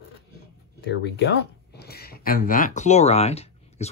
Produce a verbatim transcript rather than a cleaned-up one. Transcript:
There we go. And that chloride is